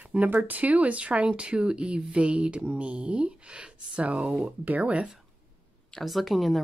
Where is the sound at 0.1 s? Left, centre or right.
Right.